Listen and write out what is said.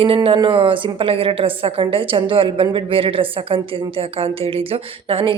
ಇನ್ನು ನಾನು ಸಿಂಪಲ್ ಆಗಿರೋ ಡ್ರೆಸ್ ಹಾಕೊಂಡೆ. ಚಂದು ಅಲ್ಲಿ ಬಂದ್ಬಿಟ್ಟು ಬೇರೆ ಡ್ರೆಸ್ ಹಾಕಂತಿಂತೆ ಅಕ್ಕ ಅಂತ ಹೇಳಿದ್ಲು. ನಾನು.